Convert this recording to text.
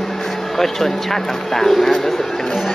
ก็ชนชาติต่างๆนะรู้สึกจะมีหลาย